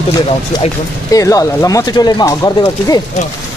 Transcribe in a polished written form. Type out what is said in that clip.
लिएर आउँछु आइफोन। ए ल ल ल, म चाहिँ टोइलेटमा हक गर्दै गर्छु कि।